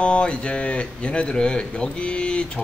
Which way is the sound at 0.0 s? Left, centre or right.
Centre.